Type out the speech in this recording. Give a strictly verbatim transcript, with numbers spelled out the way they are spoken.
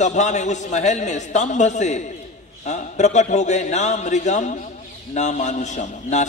सभा में, उस महल में स्तंभ से हाँ, प्रकट हो गए। ना मृगम ना मानुषम, ना।